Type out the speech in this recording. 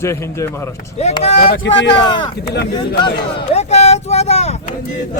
जय हिंद, जय महाराष्ट्र. दादा, किती किती लांबीचं काम आहे? एकच वादा.